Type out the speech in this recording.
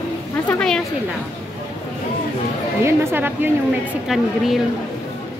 Nasaan kaya sila? Ayun, masarap yun yung Mexican grill.